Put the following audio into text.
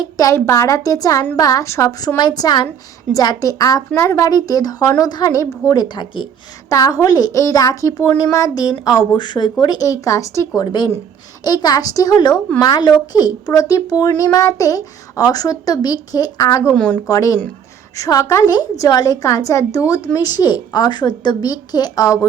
অনেকটাই বাড়াতে চান বা সবসময় চান যাতে আপনার বাড়িতে ধনধানে ভরে থাকে, তাহলে এই রাখি পূর্ণিমার দিন অবশ্যই করে এই কাজটি করবেন। এই কাজটি হলো, মা লক্ষ্মী প্রতি পূর্ণিমাতে অশ্বত্থ বৃক্ষে আগমন করেন। সকালে জলে কাঁচা দুধ মিশিয়ে অশ্বত্থ বৃক্ষে।